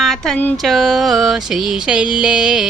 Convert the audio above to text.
च श्रीशैले.